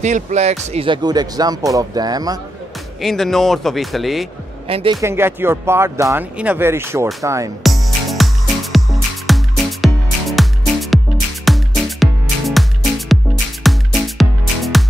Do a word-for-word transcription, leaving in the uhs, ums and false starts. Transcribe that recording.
Steelplex is a good example of them in the north of Italy, and they can get your part done in a very short time.